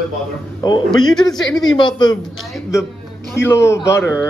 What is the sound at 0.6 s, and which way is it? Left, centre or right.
A man's voice, centre.